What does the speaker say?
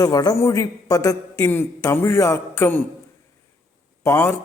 வடமொழி பதத்தின் தமிழாக்கம்.